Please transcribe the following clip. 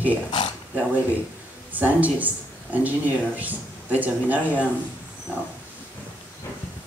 Here, there will be scientists, engineers, veterinarians. No.